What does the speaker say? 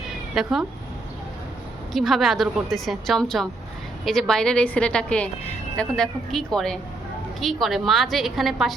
দেখো কিভাবে আদর করতেছে চমচম। এই যে বাইরের এই ছেলেটাকে দেখো, দেখো কি করে, কি করে। মা যে এখানে পাশে।